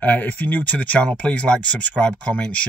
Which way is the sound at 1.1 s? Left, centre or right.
Left.